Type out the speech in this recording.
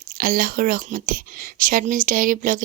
আল্লাহর রহমতে। শারমিনস ডায়েরি ব্লগে।